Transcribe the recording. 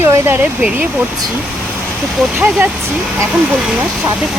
ওয়েদারে বেরিয়ে পড়ছি, তো কোথায় যাচ্ছি এখন বলবো না, সাথে।